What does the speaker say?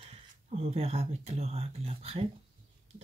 On verra avec l'oracle après.